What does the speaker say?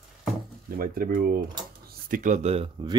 Ne mai trebuie o sticlă de vin.